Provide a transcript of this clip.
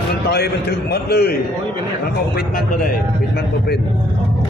มันต่อยมันถึกหมดเลย มันก็ปิดมันบ่ได้ ปิดมันบ่เป็น